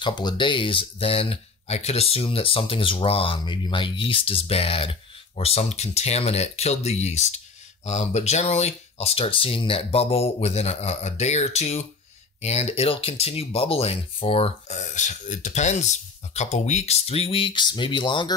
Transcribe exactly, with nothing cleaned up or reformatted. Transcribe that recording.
couple of days, then I could assume that something is wrong. Maybe my yeast is bad or some contaminant killed the yeast. Um, but generally, I'll start seeing that bubble within a, a day or two, and it'll continue bubbling for, uh, it depends, a couple weeks, three weeks, maybe longer.